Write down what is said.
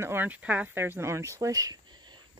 The orange path, there's an orange swish.